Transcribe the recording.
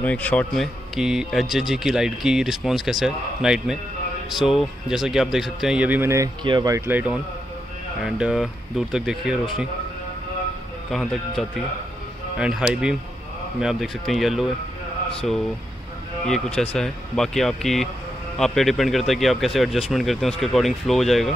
एक शॉर्ट में कि HJG की लाइट की रिस्पॉन्स कैसा है नाइट में। सो जैसा कि आप देख सकते हैं, ये भी मैंने किया white light on and दूर तक देखिए रोशनी कहाँ तक जाती है। And high beam में आप देख सकते हैं येलो है। सो ये कुछ ऐसा है। बाकी आपकी आप पे डिपेंड करता है कि आप कैसे एडजस्टमेंट करते हैं, उसके अकॉर्डिंग फ्लो हो जाएगा।